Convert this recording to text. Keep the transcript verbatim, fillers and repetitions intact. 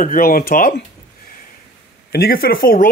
Grill on top. And you can fit a full